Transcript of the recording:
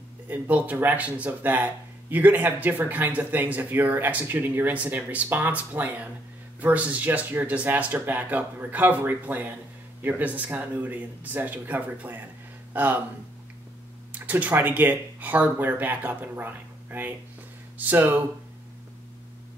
In both directions of that, you're going to have different kinds of things if you're executing your incident response plan versus just your disaster backup and recovery plan, your business continuity and disaster recovery plan, to try to get hardware back up and running, right? So